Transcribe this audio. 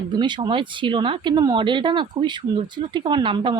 একদমই সময় ছিল না, কিন্তু মডেলটা না খুবই সুন্দর ছিল। ঠিক আমার নামটা।